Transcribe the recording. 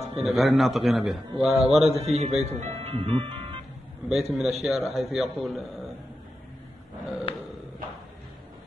غير الناطقين بها. وورد فيه بيت من الشعر حيث يقول.